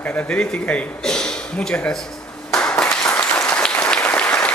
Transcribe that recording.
Características y muchas gracias.